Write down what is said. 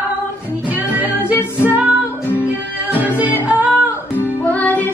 And you lose your soul, you lose it all. What is